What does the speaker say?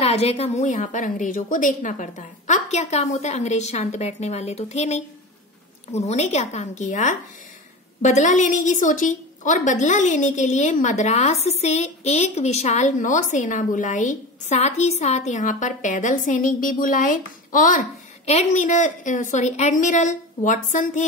पराजय का मुंह यहाँ पर अंग्रेजों को देखना पड़ता है। अब क्या काम होता है, अंग्रेज शांत बैठने वाले तो थे नहीं, उन्होंने क्या काम किया, बदला लेने की सोची और बदला लेने के लिए मद्रास से एक विशाल नौसेना बुलाई, साथ ही साथ यहाँ पर पैदल सैनिक भी बुलाए और एडमिरल वॉटसन थे।